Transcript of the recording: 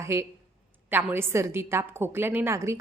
आहे. त्यामुळे सर्दी, ताप, खोकल्याने नागरिक.